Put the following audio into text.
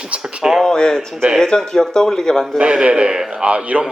친척이에요. 예, 진짜 네. 예전 기억 떠올리게 만드는. 네네네. 아, 이런.